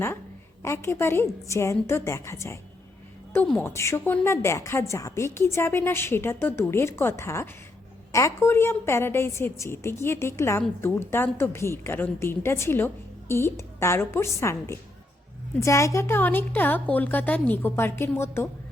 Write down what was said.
একেবারে জ্যান্ত দেখা যায়। তো মৎস্যকন্যা দেখা যাবে কি যাবে না সেটা তো দূরের কথা, অ্যাকোয়ারিয়াম প্যারাডাইসে যেতে গিয়ে দেখলাম দুর্দান্ত ভিড়, কারণ দিনটা ছিল ঈদ, তার উপর সানডে। জায়গাটা অনেকটা কলকাতার নিকো পার্কের মতো।